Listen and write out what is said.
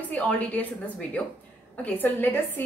See all details in this video. Okay, so let us see.